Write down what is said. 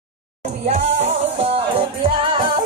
Ubiyaw, maubiyaw.